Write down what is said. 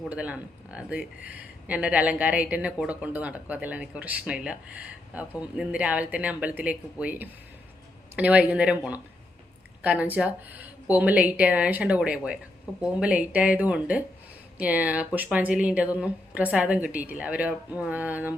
കൂടുതലാണ്. അത് ഞാനൊരു അലങ്കാരമായിട്ട് തന്നെ കൂടെ കൊണ്ട് നടക്കും, അതിലെനിക്ക് പ്രശ്നമില്ല. അപ്പം ഇന്ന് രാവിലെ തന്നെ അമ്പലത്തിലേക്ക് പോയി. ഇനി വൈകുന്നേരം പോകണം. കാരണം വെച്ചാൽ പോകുമ്പോൾ ലേറ്റ് ആയ, കൂടെ പോയത്. അപ്പോൾ പോകുമ്പോൾ ലേറ്റ് ആയതുകൊണ്ട് പുഷ്പാഞ്ജലിന്റെതൊന്നും പ്രസാദം കിട്ടിയിട്ടില്ല. അവർ.